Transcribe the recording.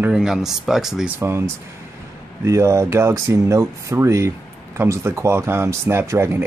Wondering on the specs of these phones, the Galaxy Note3 comes with a Qualcomm Snapdragon